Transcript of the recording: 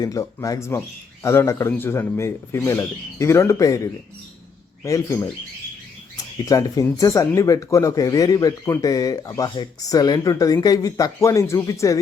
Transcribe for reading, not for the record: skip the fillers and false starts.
దీంట్లో మ్యాక్సిమం. అదండి అక్కడ నుంచి చూసండి, ఫీమేల్ అది. ఇవి రెండు పేరు, ఇది మేల్ ఫీమేల్. ఇట్లాంటి ఫించెస్ అన్నీ పెట్టుకొని ఒక ఎవేరీ పెట్టుకుంటే అబ్బా ఎక్సలెంట్ ఉంటుంది. ఇంకా ఇవి తక్కువ నేను చూపించేది.